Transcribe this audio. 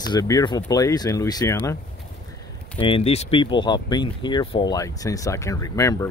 This is a beautiful place in Louisiana, and these people have been here for like since I can remember.